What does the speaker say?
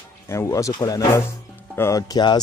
And we also call another gas.